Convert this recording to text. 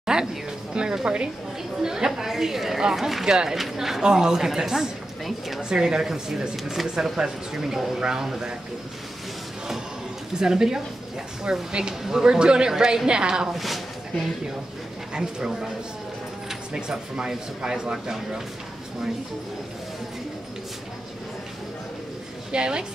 Am I recording? Yep. Oh, good. Oh, look at this. Thank you. Sarah, you gotta come see this. You can see the cytoplasmic streaming go around the vacuole. Is that a video? Yes. We're doing it right now. Thank you. I'm thrilled by this. This makes up for my surprise lockdown drill this morning. Yeah, I like.